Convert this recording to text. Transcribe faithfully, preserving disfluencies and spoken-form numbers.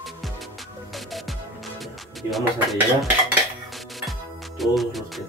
Y vamos a rellenar todos los que